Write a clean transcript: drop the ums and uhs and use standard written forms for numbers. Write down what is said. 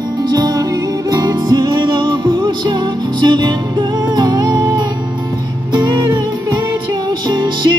这一辈子都不想失联的爱，你的每条讯息。